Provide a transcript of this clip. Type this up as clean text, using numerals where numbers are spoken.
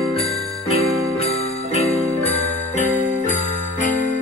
(no speech)